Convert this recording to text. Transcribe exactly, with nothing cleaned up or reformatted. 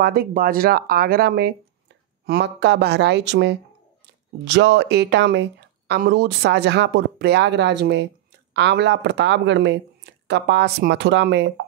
सर्वाधिक बाजरा आगरा में, मक्का बहराइच में, जौ एटा में, अमरूद शाहजहाँपुर प्रयागराज में, आंवला प्रतापगढ़ में, कपास मथुरा में।